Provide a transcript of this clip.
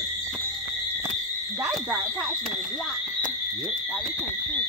That dark patch is black. Yep. That we can.